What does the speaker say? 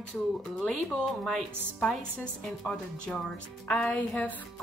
To label my spices in other jars. I have